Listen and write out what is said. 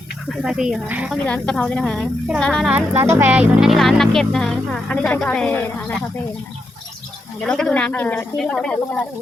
ไฟฟรีเหรอคะแล้วก็มีร้านกะเพราด้วยนะคะร้านกาแฟอยู่ตรงนี้อันนี้ร้านนักเก็ตนะคะ ค่ะ อันนี้ ร้านกาแฟนะคะร้านคาเฟ่นะคะ เดี๋ยวเราไปดูน้ำกินกัน ที่เขาถ่ายรูปได้